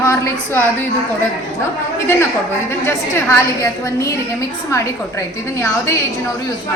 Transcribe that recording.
Horlicks ಅದು ಇದು ಕೊಡೋದು ಬದಲು ಇದನ್ನು ಕೊಡ್ಬೋದು. ಇದನ್ನು ಜಸ್ಟ್ ಹಾಲಿಗೆ ಅಥವಾ ನೀರಿಗೆ ಮಿಕ್ಸ್ ಮಾಡಿ ಕೊಟ್ಟರೆ ಆಯಿತು. ಇದನ್ನು ಯಾವುದೇ ಏಜ್ನವರು ಯೂಸ್.